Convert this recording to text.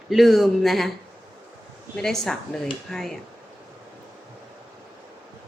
ลืมนะคะ ไม่ได้สับเลยไพ่อะ